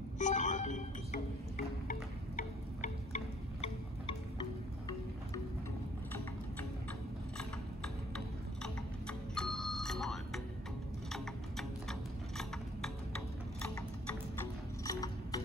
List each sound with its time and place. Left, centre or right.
0.2 s music: left
8.6 s doorbell: centre
11.1 s a sound: centre
14.4 s music: centre